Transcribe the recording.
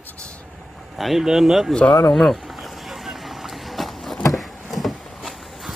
I ain't done nothing. So I don't know.